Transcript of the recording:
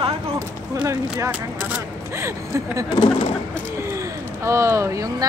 Ako, walang hiya kang anak. Oh, yung